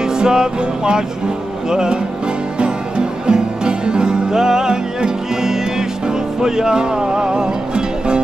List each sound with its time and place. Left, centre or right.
0.0 s music: right